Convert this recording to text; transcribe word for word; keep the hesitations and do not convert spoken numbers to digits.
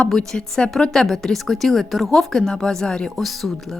Мабуть, це про тебе тріскотіли торговки на базарі осудливо.